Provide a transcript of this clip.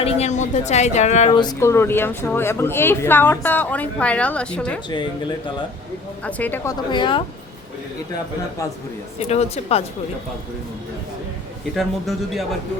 Colouring এর মধ্যে চাই যারা rose gold rhodium সহ, এবং এই ফ্লাওয়ারটা অনেক ভাইরাল আসলে। ট্রায়াঙ্গেলের কালার। আচ্ছা, এটা কত ভাইয়া? এটা আপনার 5 ভরি আছে। এটা হচ্ছে 5 ভরি। এটা 5 ভরির মধ্যে আছে। এটার মধ্যে যদি আবার কেউ